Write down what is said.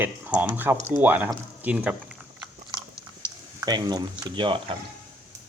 หอมข้าวคั่วนะครับ กินกับ แป้งนมสุดยอดครับ